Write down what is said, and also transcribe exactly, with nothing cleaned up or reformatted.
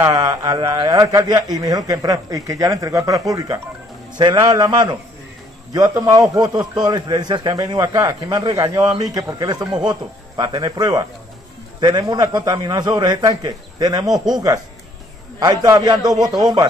A, a la, a la alcaldía y me dijeron que, y que ya le entregó a Empresa Pública. Se lava la mano. Yo he tomado fotos todas las experiencias que han venido acá. Aquí me han regañado a mí que por qué les tomo fotos, para tener prueba. Tenemos una contaminación sobre ese tanque, tenemos fugas. Hay todavía dos botobombas.